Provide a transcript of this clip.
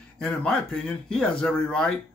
And in my opinion, he has every right.